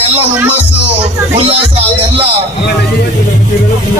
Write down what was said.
ಎಲ್ಲ ಹುಮ್ಮಸ್ಸು ಉಲ್ಲಾಸ ಅದೆಲ್ಲ.